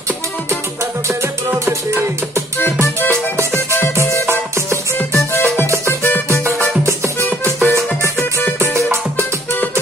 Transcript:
Tanto que le prometí.